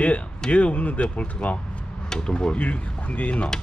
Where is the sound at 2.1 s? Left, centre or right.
Centre.